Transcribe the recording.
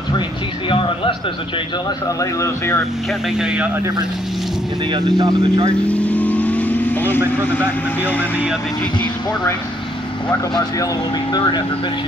3 in TCR, unless there's a change, unless Alain Lazier can make a difference in the top of the charts. A little bit further back in the field in the GT Sport race, Rocco Marciello will be third after finishing.